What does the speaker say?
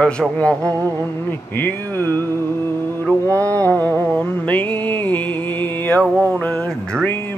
'Cause I want you to want me. I wanna dream.